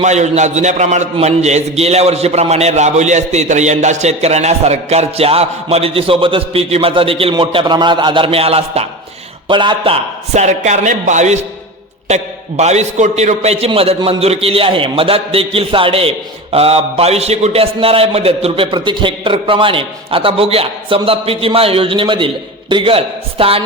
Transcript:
योजना जुन्या प्रमाणात म्हणजेच गेल्या वर्षीप्रमाणे राबवली असती तर यंदा शेतकऱ्यांना सरकारच्या मदतीसोबतच पीक विम्याचा देखील मोठ्या प्रमाणात आधार मिळाला असता. पण आता सरकारने 22 कोटी रुपयाची मदत मंजूर केली आहे. मदत देखील 2250 कोटी असणार आहे मदत रुपये प्रत्येक हेक्टर प्रमाणे. आता बघूया, समजा पीक विमा योजनेमधील ट्रिगर स्थानिक.